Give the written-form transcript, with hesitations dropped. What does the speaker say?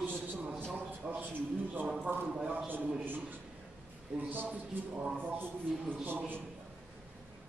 System has helped us to reduce our carbon dioxide emissions and substitute our fossil fuel consumption.